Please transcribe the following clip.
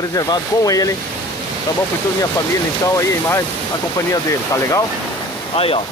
Reservado com ele, tá bom? Foi toda minha família, então aí mais a companhia dele, tá legal? Aí, ó.